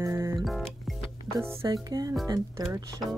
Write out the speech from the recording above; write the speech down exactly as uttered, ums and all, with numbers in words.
And the second and third shelf.